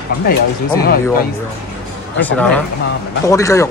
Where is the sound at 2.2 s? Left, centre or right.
Centre.